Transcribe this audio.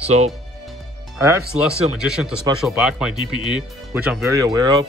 So I have Celestial Magician to special back my DPE, which I'm very aware of.